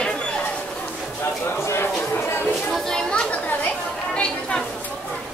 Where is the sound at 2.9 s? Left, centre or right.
Centre.